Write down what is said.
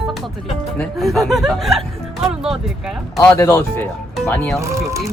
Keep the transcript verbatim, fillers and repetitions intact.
섞어드릴게요. 네, 감사합니다. 얼음 넣어드릴까요? 아, 네, 넣어주세요. 많이요.